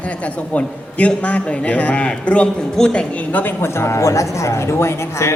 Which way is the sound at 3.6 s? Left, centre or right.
Left.